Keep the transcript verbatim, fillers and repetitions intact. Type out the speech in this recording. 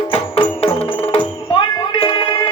ಬಂಡಿ.